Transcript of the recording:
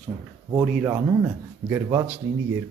որ իր անունը գրված լինի։